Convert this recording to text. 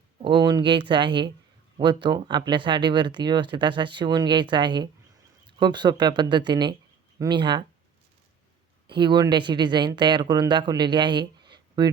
ओवून घ्यायचा आहे व तो आपल्या साडीवरती व्यवस्थित असा शिवून घ्यायचा आहे. खूप सोप्या पद्धतीने मी ही गोंड्याची डिझाईन तयार करून दाखवलेली आहे.